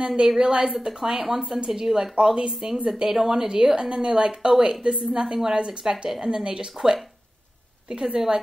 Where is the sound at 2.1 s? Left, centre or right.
Right.